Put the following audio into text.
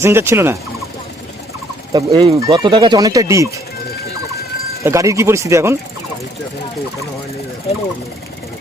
Passenger ছিল না। তা এই গর্ত দেখা যাচ্ছে অনেকটা ডিপ। তা গাড়ির কি পরিস্থিতি এখন? গাড়িটা এখন তো ওঠানো হয়নি এখন।